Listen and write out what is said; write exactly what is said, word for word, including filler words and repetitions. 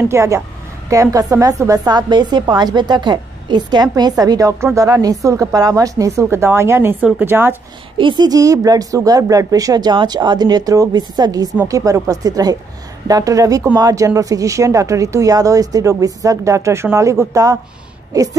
किया गया। कैंप का समय सुबह सात बजे से पाँच बजे तक है। इस कैंप में सभी डॉक्टरों द्वारा निःशुल्क परामर्श, निःशुल्क दवाइयां, निःशुल्क जांच, E C G, blood sugar, blood pressure जांच आदि। नेत्र रोग विशेषज्ञ इस मौके पर उपस्थित रहे। Doctor Ravi Kumar general physician, doctor Ritu Yadav स्त्री रोग विशेषज्ञ, डॉक्टर सोनाली गुप्ता स्त्री।